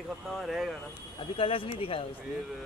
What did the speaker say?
एक हफ्ता वहाँ रहेगा ना। अभी कलर्स नहीं दिखाया उसने। फिर।